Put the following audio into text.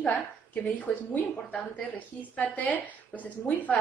que me dijo, es muy importante, regístrate, pues es muy fácil.